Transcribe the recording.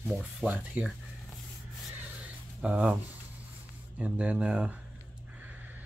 More flat here. And then.